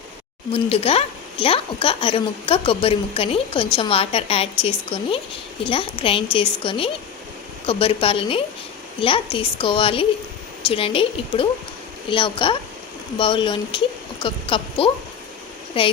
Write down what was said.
ముందుగా ఇలా ఒక అరముక్క కొబ్బరి ముక్కని కొంచెం వాటర్ యాడ్ చేసుకొని ఇలా గ్రైండ్ చేసుకొని కొబ్బరి పాలని ఇలా తీసుకోవాలి. చూడండి, ఇప్పుడు ఇలా ఒక బౌల్లోనికి ఒక కప్పు రైస్.